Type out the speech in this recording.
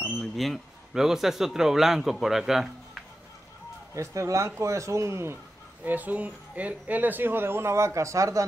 Muy bien. Luego está este otro blanco por acá. Este blanco él es hijo de una vaca sarda.